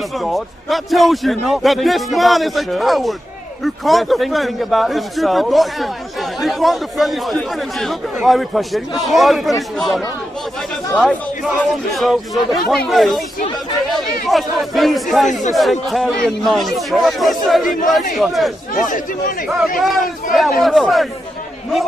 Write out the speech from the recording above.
Of God. That tells you that this man is a coward who can't defend his stupid doctrine. He can't defend his stupidity. Look at him. Why are we pushing? Why are we pushing, Donna? Right? So the point is, these kinds of sectarian mindsets. What? Yeah, we will.